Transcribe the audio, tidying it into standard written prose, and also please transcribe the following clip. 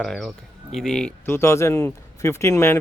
Okay, ఇది 2015.